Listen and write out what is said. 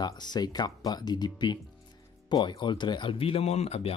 6k di DP. Poi oltre al Villamon abbiamo